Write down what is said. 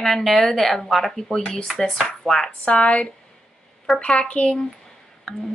And I know that a lot of people use this flat side for packing.